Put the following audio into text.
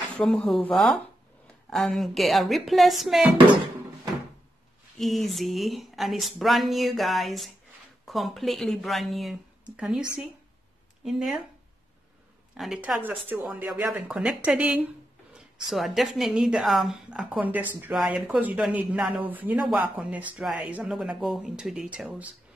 from Hoover and get a replacement. Easy, and it's brand new, guys, completely brand new. Can you see in there? And the tags are still on there. We haven't connected in, so I definitely need a condensed dryer, because you don't need none of, you know what a condensed dryer is. I'm not going to go into details.